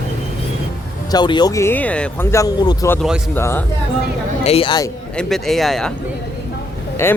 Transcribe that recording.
자, 우리 여기 광장으로 들어가도록 하겠습니다. AI, embed AI야.